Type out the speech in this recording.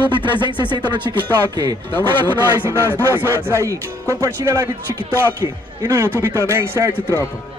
360 no TikTok. Cola com nós nas duas redes aí. Compartilha a live do TikTok e no YouTube também, certo, tropa?